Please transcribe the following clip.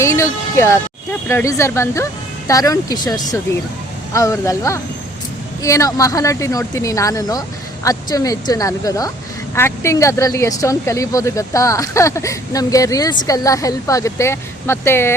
Main producer ಬಂದು ತರುಣ್ ಕಿಶೋರ್ ಸುಧೀರ್ ಅವ್ರದ್ದಲ್ವಾ. ಏನೋ ಮಹಾನಟಿ ನೋಡ್ತೀನಿ ನಾನು, ಅಚ್ಚುಮೆಚ್ಚು ನನಗೂ. ಆ್ಯಕ್ಟಿಂಗ್ ಅದರಲ್ಲಿ ಎಷ್ಟೊಂದು ಕಲಿಬೋದು ಗೊತ್ತಾ? ನಮಗೆ ರೀಲ್ಸ್ಗೆಲ್ಲ ಹೆಲ್ಪ್ ಆಗುತ್ತೆ. ಮತ್ತು.